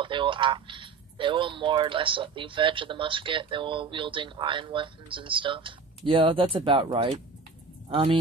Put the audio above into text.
They were more or less at the verge of the musket. They were wielding iron weapons and stuff. Yeah, that's about right. I mean,